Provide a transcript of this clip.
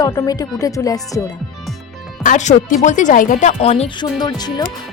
Automatic উঠে চলে আসছে ওরা। আর সত্যি বলতে জায়গাটা অনেক সুন্দর ছিল।